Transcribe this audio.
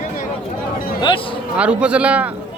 আর উপজেলা?